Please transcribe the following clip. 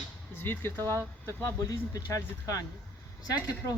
Звідки втекла болізнь, печаль, зітхання. Всяке.